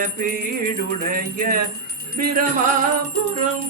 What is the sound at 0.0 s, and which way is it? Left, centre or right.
Jingle bell, right.